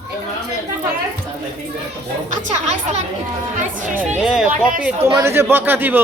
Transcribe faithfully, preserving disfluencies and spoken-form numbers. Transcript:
আচ্ছা, আইস লাগবে, আইস। এ পপি, তোমার যে বকা দিব।